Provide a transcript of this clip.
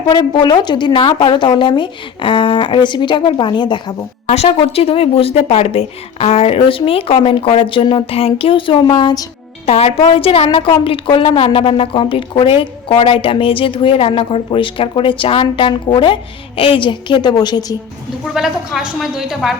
তারপরে বলো, যদি না পারো তাহলে আমি রেসিপিটা একবার বানিয়ে দেখাবো। আশা করছি তুমি বুঝতে পারবে। আর রশ্মি, কমেন্ট করার জন্য thank you so much. তারপর ওই যে রান্না কমপ্লিট করলাম, রান্না বান্না কমপ্লিট করে কড়াইটা মেজে ধুয়ে রান্নাঘর পরিষ্কার করে চান টান করে এই যে খেতে বসেছি। দুপুরবেলা তো খাওয়ার সময় দইটা বার।